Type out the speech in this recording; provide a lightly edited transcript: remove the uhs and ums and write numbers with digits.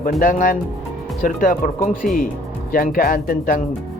Pandangan serta berkongsi jangkaan tentang.